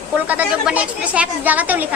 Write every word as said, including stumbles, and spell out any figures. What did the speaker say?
Kolkata Jogbani express এক জায়গাতেও লেখা।